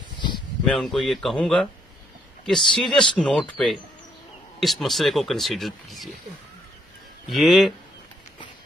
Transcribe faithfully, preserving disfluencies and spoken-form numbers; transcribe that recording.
मैं उनको ये कहूंगा कि सीरियस नोट पे इस मसले को कंसीडर कीजिए। ये।